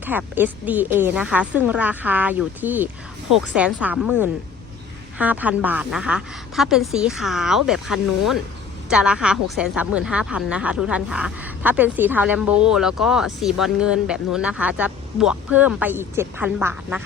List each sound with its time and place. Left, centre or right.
0.0 s speech: centre